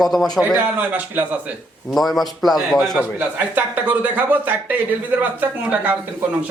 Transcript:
কত মাস হবে? এটা 9 মাস প্লাস আছে। 9 মাস প্লাস বয়স হবে। আজ চারটা গরু দেখাবো, চারটা এডেল বীজের বাচ্চা, কোনোটা কারোর কোন অংশ।